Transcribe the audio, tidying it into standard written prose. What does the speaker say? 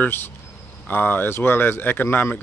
As well as economic